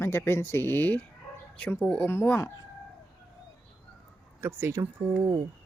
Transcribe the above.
มันจะเป็นสีชมพูอมม่วง กับสีชมพู